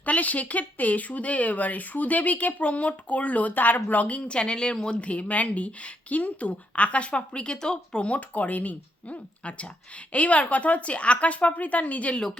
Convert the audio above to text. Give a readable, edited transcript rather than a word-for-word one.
তাহলে সেক্ষেত্রে সুদেবীকে প্রমোট করলো তার ব্লগিং চ্যানেলের মধ্যে ম্যান্ডি, কিন্তু আকাশ পাপড়িকে তো প্রমোট করেনি। আচ্ছা, এইবার কথা হচ্ছে আকাশ পাপড়ি তার নিজের লোক।